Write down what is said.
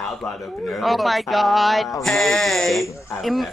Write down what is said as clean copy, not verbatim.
I was wide open earlier. Oh my god. Hey.